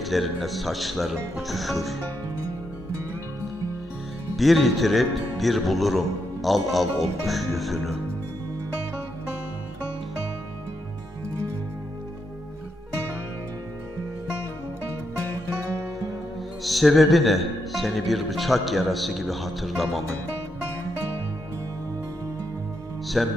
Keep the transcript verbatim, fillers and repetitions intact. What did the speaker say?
Çiçeklerinle saçların uçuşur. Bir yitirip bir bulurum al al olmuş yüzünü. Sebebi ne seni bir bıçak yarası gibi hatırlamamın? Sen